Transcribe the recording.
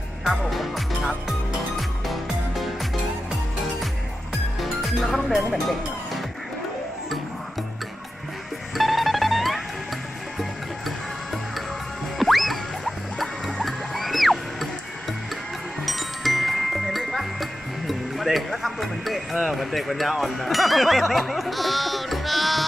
ครับผมขอบคุณครับ เราก็ต้องเดินให้เหมือนเด็กหน่อย เห็นเด็กปะ เด็ก แล้วทำตัวเหมือนเด็ก เออเหมือนเด็กปัญญาอ่อนนะ